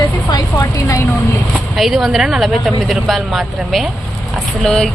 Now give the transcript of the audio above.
549 only. 549 రూపాయలు మాత్రమే. అసలు.